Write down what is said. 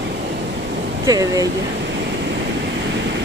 Qué bella.